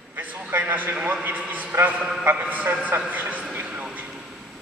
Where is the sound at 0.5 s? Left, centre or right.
Right.